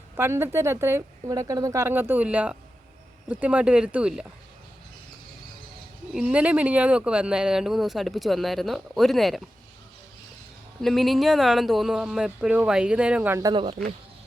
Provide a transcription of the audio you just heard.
പണ്ടത്തെ അത്രയും ഇവിടെ കിടന്ന് കറങ്ങത്തുമില്ല, കൃത്യമായിട്ട് വരുത്തുമില്ല. ഇന്നലെ മിനിഞ്ഞാന്നും ഒക്കെ വന്നായിരുന്നു, 2-3 ദിവസം അടുപ്പിച്ച് വന്നായിരുന്നു ഒരു നേരം. പിന്നെ മിനിഞ്ഞാന്നാണെന്ന് തോന്നുന്നു അമ്മ എപ്പോഴോ വൈകുന്നേരം കണ്ടെന്ന് പറഞ്ഞു.